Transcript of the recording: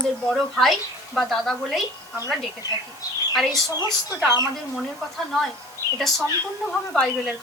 বড় ভাই বা দাদা বলেই আমরা ডেকে থাকি। আর এই সমস্তটা আমাদের মনের কথা নয়, এটা সম্পূর্ণভাবে বাইবেলের।